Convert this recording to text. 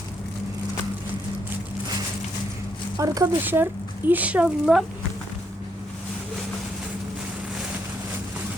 Arkadaşlar inşallah.